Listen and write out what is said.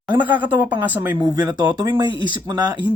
Ang nakakatawa pa nga sa may movie na to, tuwing maiisip mo na hindi